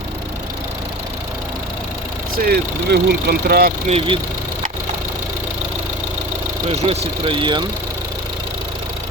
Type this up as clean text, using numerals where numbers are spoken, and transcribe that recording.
Це двигун контрактний від Peugeot Citroën.